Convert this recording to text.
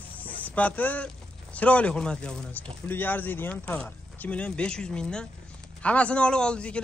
Sifati chiroyli, hurmatli obunachilar. Puliga arziydigan tovar. 2 million 500 mingdan hammasini olib oldingizga.